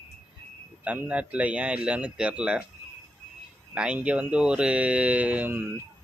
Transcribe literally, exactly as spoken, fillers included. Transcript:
தமிழ்நாட்டில் ஏன் இல்லைன்னு தெரில. நான் இங்கே வந்து ஒரு.